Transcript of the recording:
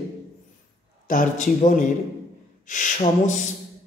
তার জীবনের সমস্ত।